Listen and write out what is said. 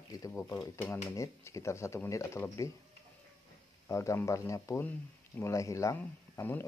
Itu beberapa hitungan menit, sekitar 1 menit atau lebih, gambarnya pun mulai hilang. Namun